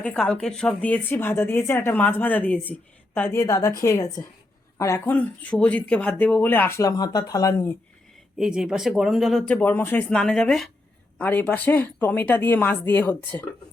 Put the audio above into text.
কালকের সব দিয়েছি, ভাজা দিয়েছি আর একটা মাছ ভাজা দিয়েছি, তাই দিয়ে দাদা খেয়ে গেছে। আর এখন শুভজিৎকে ভাত দেবো বলে আসলাম হাতা থালা নিয়ে। এই যে পাশে গরম জল হচ্ছে, বরমশাই স্নানে যাবে, আর এ পাশে টমেটো দিয়ে মাছ দিয়ে হচ্ছে।